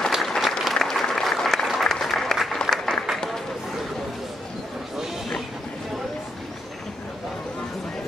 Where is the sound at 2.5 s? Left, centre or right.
Centre.